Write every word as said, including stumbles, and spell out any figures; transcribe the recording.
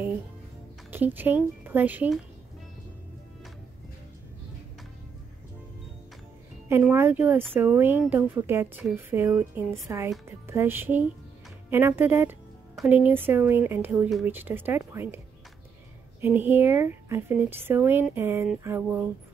Keychain plushie. And while you are sewing, don't forget to fill inside the plushie. And after that, continue sewing until you reach the start point. And here I finished sewing, and I will